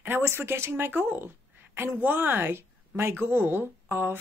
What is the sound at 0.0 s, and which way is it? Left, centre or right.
Speech, right.